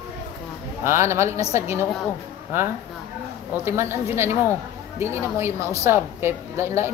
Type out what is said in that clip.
Ah, namalik na sad Ginoo ko. Ha? O timan-an jud na nimo. Dili na mo mausab kay lain-lain.